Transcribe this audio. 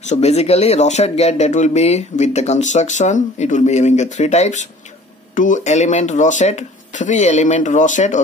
So basically rosette gate, that will be with the construction, it will be having a three types: 2 element rosette, 3 element rosette or